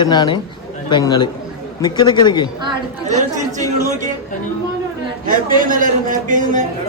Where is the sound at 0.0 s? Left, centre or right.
Centre.